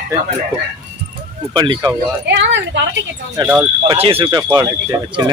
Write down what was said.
देखो ऊपर लिखा हुआ है एडल्ट 25 रुपये पर चिल्ड्रन।